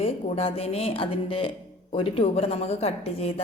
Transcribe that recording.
കൂടാതെ ഇനി അതിന്റെ ഒരു ട്യൂബർ നമുക്ക് കട്ട് ചെയ്താൽ.